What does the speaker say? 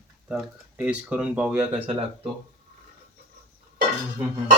तर टेस्ट करून पाहूया कसा लागतो.